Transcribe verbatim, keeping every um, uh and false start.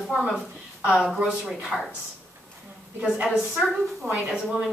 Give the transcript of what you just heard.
Form of uh, grocery carts. Because at a certain point, as a woman